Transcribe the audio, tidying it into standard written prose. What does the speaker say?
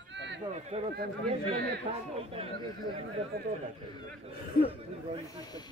Skoro ten pies nie padł, to jest możliwe pogoda.